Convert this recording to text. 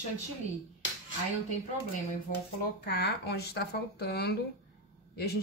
Chantilly. Aí não tem problema, eu vou colocar onde está faltando e a gente